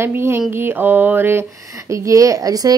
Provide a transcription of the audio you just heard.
भी हैंगी। और ये जैसे।